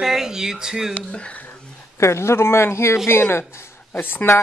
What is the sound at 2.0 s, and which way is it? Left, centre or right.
A man's voice, left.